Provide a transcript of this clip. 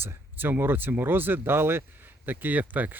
В цьому році морози дали такий ефект.